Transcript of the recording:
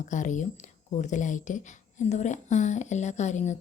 കറിയും കൂടുതലായിട്ട് എന്താ പറയുക എല്ലാ കാര്യങ്ങൾക്കും.